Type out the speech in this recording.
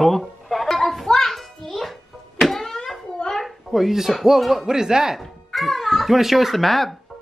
A Frosty. Put it on the floor. What you just? Whoa! What is that? I don't know. Do you want to show us the map?